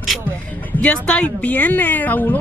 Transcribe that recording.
Yo estoy bien negra.